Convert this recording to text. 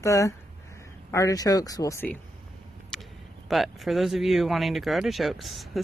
The artichokes, we'll see. But for those of you wanting to grow artichokes, this